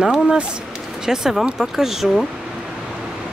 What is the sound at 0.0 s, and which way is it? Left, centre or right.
Speech, centre.